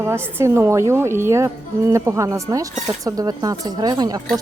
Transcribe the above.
З ціною і є непогана знижка 519 гривень, а коштує.